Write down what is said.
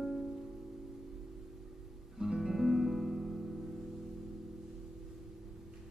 (no speech)